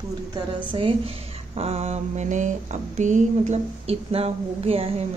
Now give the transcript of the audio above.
पूरी तरह से। मैंने अभी मतलब इतना हो गया है।